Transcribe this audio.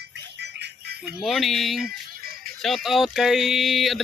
Good morning. Shout out kay.